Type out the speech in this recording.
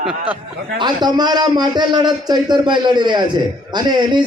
આ તમારા માટે લડત ચૈતરભાઈ લડી રહ્યા છે અને એની.